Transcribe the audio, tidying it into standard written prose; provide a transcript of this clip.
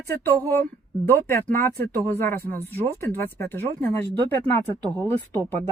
До 15, зараз у нас жовтень, 25 жовтня, значить, до 15 листопада.